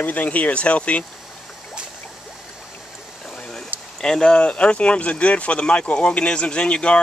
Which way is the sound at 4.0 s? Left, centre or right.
Centre.